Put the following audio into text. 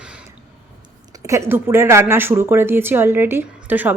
দুপুরের রান্না শুরু করে দিয়েছি অলরেডি। তো সবাই।